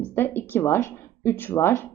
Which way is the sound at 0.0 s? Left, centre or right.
Left.